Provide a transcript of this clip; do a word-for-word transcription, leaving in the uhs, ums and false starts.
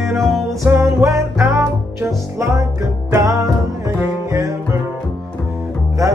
Oh, the sun went out just like a dying ember. That